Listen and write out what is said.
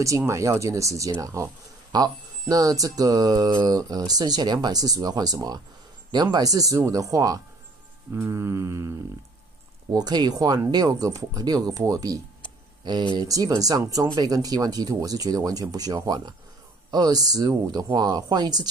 金买药间的时间了哈。好，那这个剩下245要换什么啊？245的话，我可以换六个波尔币。基本上装备跟 T1 T2 我是觉得完全不需要换了。25的话，换一只。